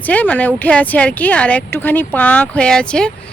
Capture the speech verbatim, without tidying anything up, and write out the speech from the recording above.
মানে উঠে আছে আর কি, আর একটুখানি পাক হয়ে আছে।